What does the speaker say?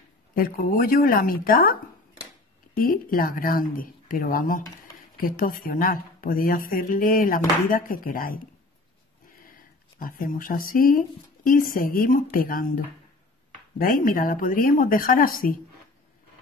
El cogollo la mitad y la grande, pero vamos, que esto es opcional, podéis hacerle las medidas que queráis. Hacemos así y seguimos pegando. ¿Veis? Mira, la podríamos dejar así.